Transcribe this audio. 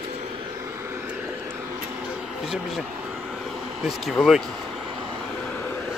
Біжи, біжи. Десь такий великий.